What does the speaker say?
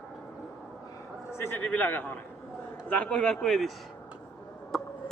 CCTV লাগা হয়, যা কইবার কয়ে দিস.